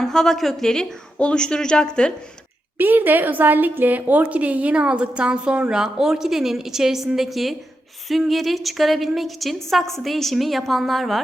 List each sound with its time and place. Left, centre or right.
0.0 s a woman's voice: centre
1.2 s speech: left
2.7 s a woman's voice: right; by 11.2 s centre